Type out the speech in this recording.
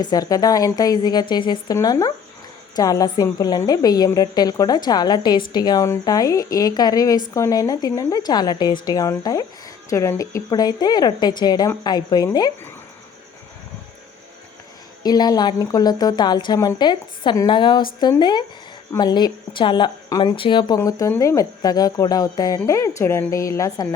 చూసారు కదా ఎంత ఈజీగా చేసేస్తున్నానో. చాలా సింపుల్ అండి. బియ్యం రొట్టెలు కూడా చాలా టేస్టీగా ఉంటాయి. ఏ కర్రీ వేసుకొని అయినా తినండి, చాలా టేస్టీగా ఉంటాయి. చూడండి, ఇప్పుడైతే రొట్టె చేయడం అయిపోయింది. ఇలా లాట్నికోళ్ళతో తాల్చామంటే సన్నగా వస్తుంది, మళ్ళీ చాలా మంచిగా పొంగుతుంది, మెత్తగా కూడా అవుతాయండి. చూడండి, ఇలా సన్న.